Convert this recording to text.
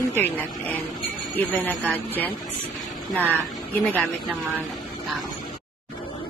Internet and even na gadgets na ginagamit ng mga tao.